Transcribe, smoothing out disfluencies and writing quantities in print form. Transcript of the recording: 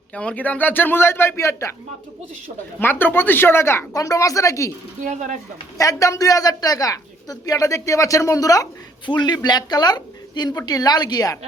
কেমন কি দাম যাচ্ছেন মুজাহিদ ভাই পিয়ারটা? মাত্র 2500 টাকা। মাত্র 2500 টাকা। কম টম আছে নাকি? 2000 একদম। একদম 2000 টাকা। তো পিয়ারটা দেখতে পাচ্ছেন বন্ধুরা, fully black colour, তিন পট্টি লাল গিয়ার।